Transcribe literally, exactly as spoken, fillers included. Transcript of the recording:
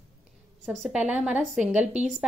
सबसे पहला है हमारा सिंगल पीस।